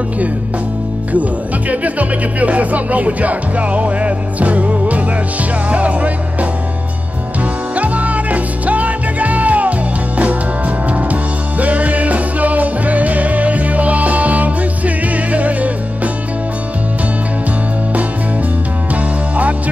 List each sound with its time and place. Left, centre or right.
1.7 s speech: right
7.7 s music: right